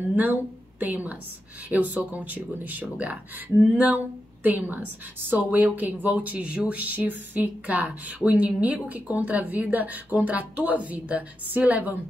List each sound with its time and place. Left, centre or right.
0.1 s a woman's voice: right